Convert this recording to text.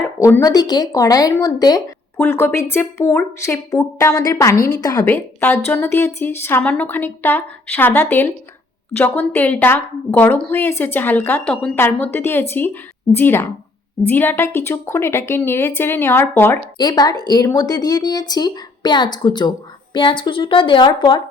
অন্যদিকে কড়াইয়ের মধ্যে ফুলকপির যে পুর, সেই পুরটা আমাদের বানিয়ে নিতে হবে। তার জন্য দিয়েছি সামান্য খানিকটা সাদা তেল। যখন তেলটা গরম হয়ে এসেছে হালকা, তখন তার মধ্যে দিয়েছি জিরা। জিরাটা কিছুক্ষণ এটাকে নেড়ে চেড়ে নেওয়ার পর এবার এর মধ্যে দিয়ে দিয়েছি পেঁয়াজ কুচো। পেঁয়াজ কুচোটা দেওয়ার পর।